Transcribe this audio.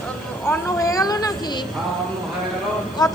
অন্ন হয়ে গেল নাকি? হ্যাঁ, অন্ন হয়ে গেল। কত?